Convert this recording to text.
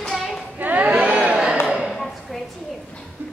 Today? Good. That's great to hear.